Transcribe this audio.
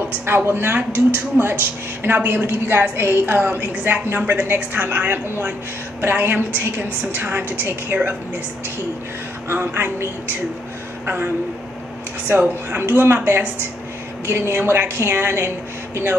I will not do too much, and I'll be able to give you guys a exact number the next time I am on, but I am taking some time to take care of Miss T. I need to. So I'm doing my best, getting in what I can, and you know,